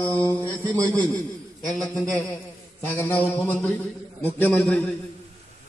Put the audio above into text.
AC Moideen, കേരളത്തിന്റെ സഹകരണ വകുപ്പ് മന്ത്രി, മുഖ്യമന്ത്രി.